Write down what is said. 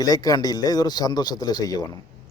விலைக்காண்டி இல்லை, இது ஒரு சந்தோஷத்தில் செய்ய வேணும்.